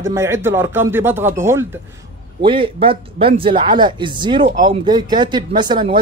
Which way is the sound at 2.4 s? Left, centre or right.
Right.